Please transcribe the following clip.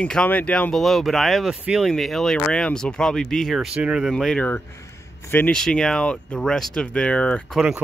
Comment down below, but I have a feeling the LA Rams will probably be here sooner than later, finishing out the rest of their quote-unquote.